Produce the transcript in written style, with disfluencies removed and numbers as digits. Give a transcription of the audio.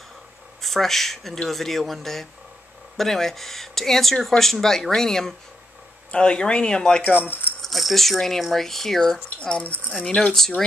fresh and do a video one day. But anyway, to answer your question about uranium, uranium like this uranium right here, and you know it's uranium.